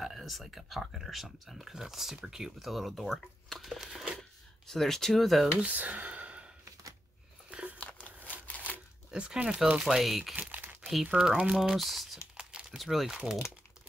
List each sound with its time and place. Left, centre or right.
0.0 s speech: centre
4.2 s speech: centre
5.6 s sigh: right
8.5 s crumpling: left
9.1 s speech: centre
9.8 s speech: centre
10.6 s crumpling: right
11.1 s speech: centre
11.5 s speech: centre
13.1 s speech: centre